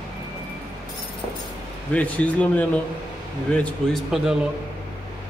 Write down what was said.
Već izlomljeno i već poispadalo.